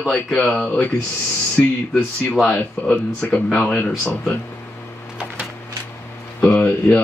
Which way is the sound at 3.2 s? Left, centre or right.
Centre.